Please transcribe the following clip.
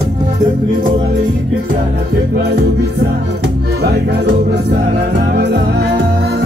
Teplji bogali i pikana, tepla ljubica, bajka dobra stara navada.